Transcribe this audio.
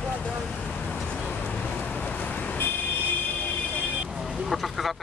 Хочу сказати.